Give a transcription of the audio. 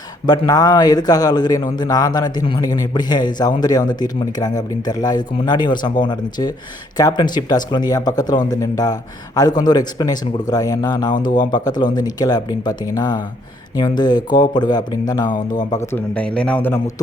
But நான் எதுக்காக அழுகிறேன்னு வந்து நான் தானே தீர்மானிக்கணும், எப்படி சௌந்தர்யா வந்து தீர்மானிக்கிறாங்க அப்படின்னு தெரில. இதுக்கு முன்னாடி ஒரு சம்பவம் நடந்துச்சு. கேப்டன்ஷிப் டாஸ்கில் வந்து என் பக்கத்தில் வந்து நின்றா, அதுக்கு வந்து ஒரு எக்ஸ்ப்ளனேஷன் கொடுக்குறா. ஏன்னா நான் வந்து உன் பக்கத்தில் வந்து நிற்கலை அப்படின்னு பார்த்தீங்கன்னா நீ வந்து கோவப்படுவே அப்படின்னு தான் நான் வந்து உன் பக்கத்தில் நின்றேன். இல்லைன்னா வந்து நான் முத்து.